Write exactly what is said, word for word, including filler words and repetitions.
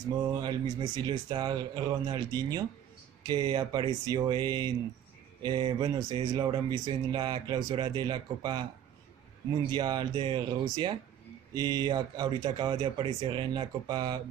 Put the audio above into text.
Al mismo estilo está Ronaldinho, que apareció en, eh, bueno, ustedes lo habrán visto en la clausura de la Copa Mundial de Rusia y a- ahorita acaba de aparecer en la Copa.